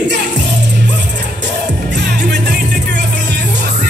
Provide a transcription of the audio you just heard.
You been dating the girl for like